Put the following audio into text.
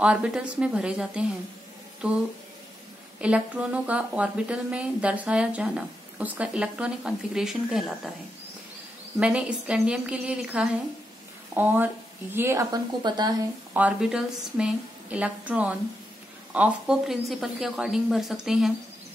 Orbitals में भरे जाते हैं तो इलेक्ट्रॉनों का ऑर्बिटल में दर्शाया जाना उसका इलेक्ट्रॉनिक कॉन्फ़िगरेशन कहलाता है। मैंने स्कैंडियम के लिए लिखा है और ये अपन को पता है ऑर्बिटल्स में इलेक्ट्रॉन ऑफबो प्रिंसिपल के अकॉर्डिंग भर सकते हैं।